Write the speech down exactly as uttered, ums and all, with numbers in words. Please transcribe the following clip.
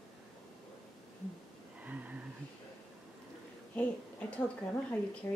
Hey, I told Grandma how you carried.